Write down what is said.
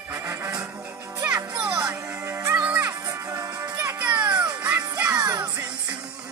Catboy! Owlette! Gekko! Let's go!